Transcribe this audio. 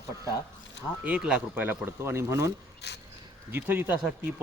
पट्टा हा 1 लाख रुपयाला पडतो आणि म्हणून जिथं जिथं असा टी.